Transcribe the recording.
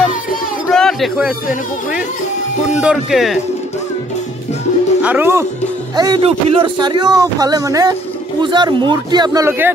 পুৰা দেখুৱাই আছো এনেকুৱা কৰি সুন্দৰকে। আৰু এইটো ফিল্ডৰ চাৰিওফালে মানে পূজাৰ মূৰ্তি আপোনালোকে।